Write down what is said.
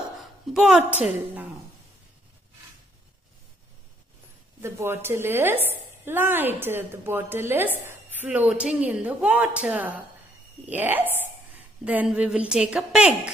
bottle now. The bottle is lighter. The bottle is floating in the water. Yes. Then we will take a peg.